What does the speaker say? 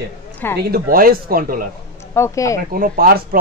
এটা কিন্তু voice controller. আপনার কোনো পার্টস।